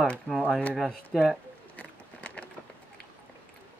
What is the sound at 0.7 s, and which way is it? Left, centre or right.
Speech, centre.